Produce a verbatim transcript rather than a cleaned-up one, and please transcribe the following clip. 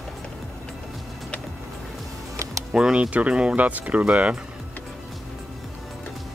We'll need to remove that screw there.